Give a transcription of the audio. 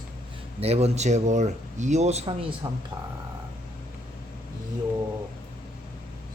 네 번째 볼 253238 25.